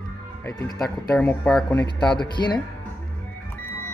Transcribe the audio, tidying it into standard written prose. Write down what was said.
Aí tem que estar com o termopar conectado aqui, né?